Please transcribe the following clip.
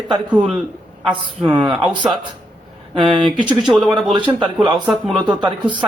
তারিখুল Awsat, কিছু কিছু ওলামারা বলেছেন তারিখুল আওসাত মূলত তারিখুস।